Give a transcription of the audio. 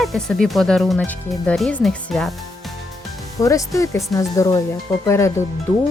Собі подаруночки до різних свят. Користуйтесь на здоров'я, попереду.